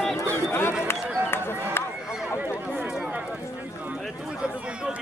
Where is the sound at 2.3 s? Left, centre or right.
Right.